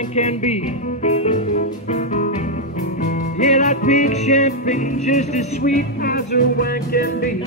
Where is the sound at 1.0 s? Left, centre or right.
Left.